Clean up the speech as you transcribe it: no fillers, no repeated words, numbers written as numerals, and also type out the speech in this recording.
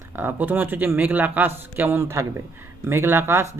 প্রথম হচ্ছে যে মেঘলা আকাশ কেমন থাকবে। মেঘলা আকাশ।